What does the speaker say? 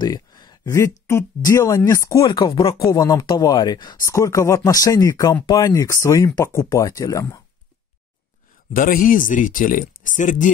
Ведь тут дело не сколько в бракованном товаре, сколько в отношении компании к своим покупателям. Дорогие зрители, сердечно.